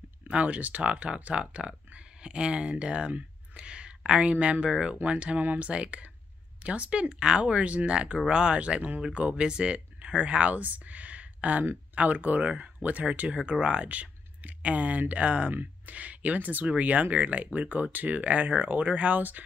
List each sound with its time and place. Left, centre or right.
0.3 s speech: right
7.5 s speech: right
13.3 s speech: right